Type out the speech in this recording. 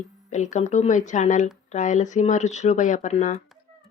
Welcome to my channel Rayalaseema Ruchulu by Aparna.